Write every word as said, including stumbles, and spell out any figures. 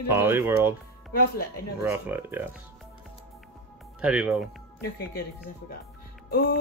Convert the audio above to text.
Poliwhirl. Rufflet. I know this. Rufflet, yes. Petilil. Okay, good, because I forgot. Oh.